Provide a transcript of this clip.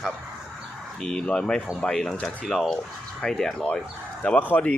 ครับ มีรอยไหม้ของใบหลังจากที่เราให้แดดร้อย แต่ว่าข้อดี